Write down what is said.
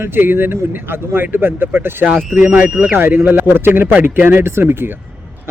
ചെയ്യുന്നതിന് മുന്നേ അതുമായിട്ട് ബന്ധപ്പെട്ട ശാസ്ത്രീയമായിട്ടുള്ള കാര്യങ്ങളെല്ലാം കുറച്ചെങ്കിലും പഠിക്കാനായിട്ട് ശ്രമിക്കുക.